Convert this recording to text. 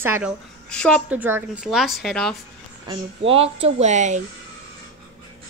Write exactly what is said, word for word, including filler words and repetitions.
Saddle, chopped the dragon's last head off, and walked away.